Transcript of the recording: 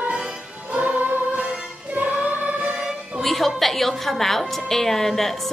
We hope that you'll come out and